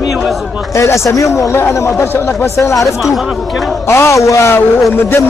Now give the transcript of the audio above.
الاساميهم والله أنا ما أقدرش أقول لك، بس أنا اللي عرفته. ومن ضمن.